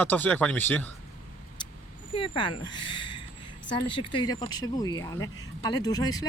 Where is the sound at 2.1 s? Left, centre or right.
Centre.